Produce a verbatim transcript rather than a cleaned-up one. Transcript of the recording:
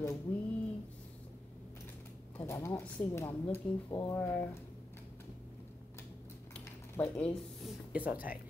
The weeds, because I don't see what I'm looking for, but it's it's okay.